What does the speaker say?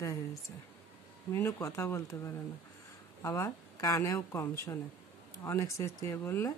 হয়েছে। মিনু কথা বলতে পারে না, আবার কানেও কম শোনে। অনেক চেঁচিয়ে বললে।